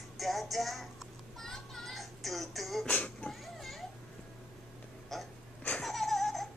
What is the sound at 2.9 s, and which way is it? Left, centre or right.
Music, left.